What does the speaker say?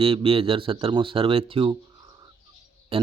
જે 2017માં સર્વે થયું.